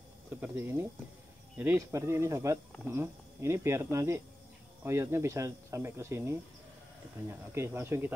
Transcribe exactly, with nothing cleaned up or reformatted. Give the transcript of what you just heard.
Seperti ini. Jadi seperti ini sobat. Ini biar nanti oyotnya bisa sampai ke sini banyak. Oke, langsung kita.